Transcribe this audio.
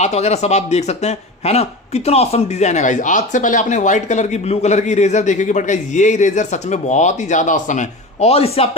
वगैरह सब आप देख सकते हैं, है ना, कितना ऑसम डिजाइन है गाइस। आज से पहले आपने व्हाइट कलर की, ब्लू कलर की इरेजर देखी, बट गाइस ये इरेजर सच में बहुत ही ज्यादा ऑसम है। और इससे आप